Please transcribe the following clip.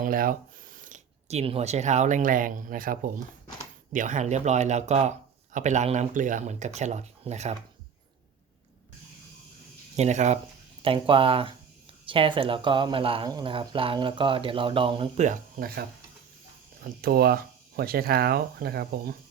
แล้ว กลิ่นหัวไชเท้าแรงๆนะครับผม เดี๋ยวหั่นเรียบร้อยแล้วก็เอาไปล้างน้ำเกลือเหมือนกับแครอทนะครับ นี่นะครับ แตงกวา แช่เสร็จแล้วก็มาล้างนะครับ ล้างแล้วก็เดี๋ยวเราดองทั้งเปลือกนะครับ ส่วนตัวหัวไชเท้านะครับผม